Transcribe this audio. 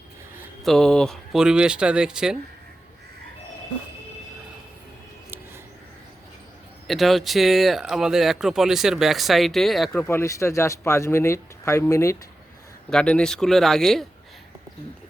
তো পরিবেশটা দেখছেন, এটা হচ্ছে আমাদের অ্যাক্রোপলিসের ব্যাক সাইডে। অ্যাক্রোপলিসটা just 5 minute, 5 minute garden স্কুলের আগে।